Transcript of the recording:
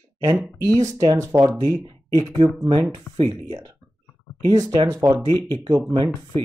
And E stands for the equipment failure. E stands for the equipment failure.